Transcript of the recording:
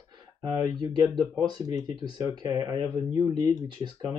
You get the possibility to say, okay, I have a new lead which is coming.